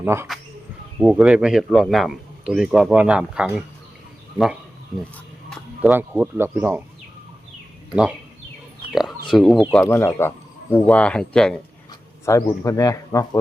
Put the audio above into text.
เนาะ ปู่ก็เลยมาเฮ็ดร่องน้ำตัวนี้ก่อน เพราะว่าน้ำขังเนาะ นี่กำลังขุดแล้วพี่น้องเนาะ ก็ซื้ออุปกรณ์มาแล้ว ก็ปู่ว่าให้แจ้งสายบุญเพิ่นแหน่เนาะ